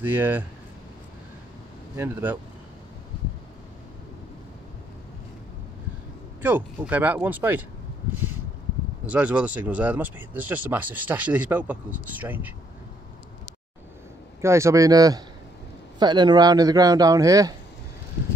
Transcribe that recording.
The end of the belt. Cool, all came out at one spade. There's loads of other signals there. There must be, there's just a massive stash of these belt buckles. It's strange. Okay, so I've been fettling around in the ground down here.